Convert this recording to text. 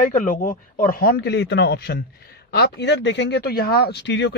का लोगो और हॉर्न के लिए इतना ऑप्शन। आप इधर देखेंगे तो यहाँ स्टीरियो के